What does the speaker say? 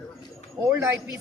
Old IPC.